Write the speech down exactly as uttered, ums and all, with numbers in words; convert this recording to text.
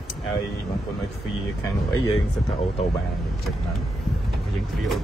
ហើយបងប្អូននៅទ្វារខាងនោះអីយើងសិតតែ auto បានយើងចុចមកយើងទ្វារ។